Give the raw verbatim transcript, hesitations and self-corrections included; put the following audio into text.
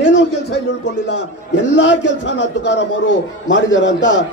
ಏನೂ ಕೆಲಸ ಇಲ್ಲಿ ಉಳ್ಕೊಂಡಿಲ್ಲ, ಎಲ್ಲಾ ಕೆಲಸನ ತುಕಾರಾಮ್ ಅವರು ಮಾಡಿದಾರ ಅಂತ.